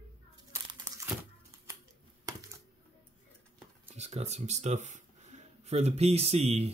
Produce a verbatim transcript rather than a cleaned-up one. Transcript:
Just got some stuff for the P C.